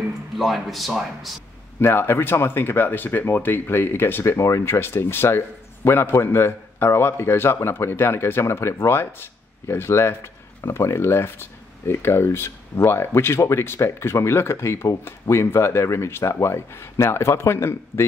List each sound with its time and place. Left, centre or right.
0.4 s a man's voice: centre
1.8 s speech: left
4.2 s speech: left